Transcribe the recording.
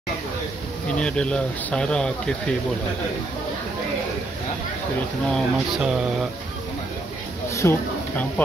Ini adalah Sarah Cafe Bola. So, dia tengah masak sup. Nampak.